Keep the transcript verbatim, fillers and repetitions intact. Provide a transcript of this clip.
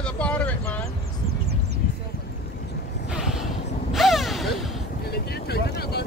A part of it, man.